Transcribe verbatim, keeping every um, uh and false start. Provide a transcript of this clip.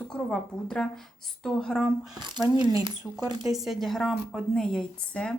Цукрова пудра сто грам, ванільний цукор десять грам, одне яйце.